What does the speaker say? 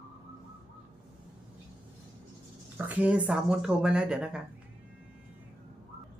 โอเค สาวมนโทรมาแล้วเดี๋ยวนะคะ